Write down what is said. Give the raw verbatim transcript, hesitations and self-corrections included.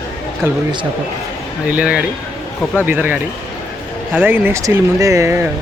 Kalaburagi stop. ಇಲ್ಲಿರೋ ಗಾಡಿ ಕೊಪ್ಪಳ ಬೀದರ್ ಗಾಡಿ. ಅದಾಗಿ ನೆಕ್ಸ್ಟ್ ಇಲ್ಲಿ ಮುಂದೆ.